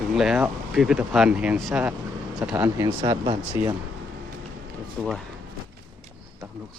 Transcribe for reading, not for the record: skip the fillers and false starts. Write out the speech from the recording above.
ถึงแล้วพิพิธภัณฑ์แห่งชาติสถานแห่งชาติบ้านเชียง ตัว ตามลูก